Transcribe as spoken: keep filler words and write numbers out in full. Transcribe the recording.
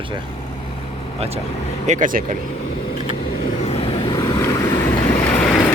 છે. અચ્છા, એક જ સેકન્ડ.